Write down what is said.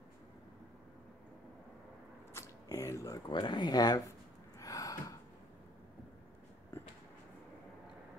And look what I have.